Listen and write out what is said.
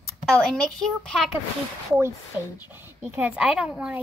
Oh, and make sure you pack a few toys, Sage, because I don't want to.